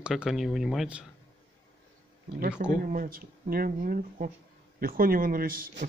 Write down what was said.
Как они вынимаются? Легко? Вынимаются. Нет, не легко. Легко не вынулись.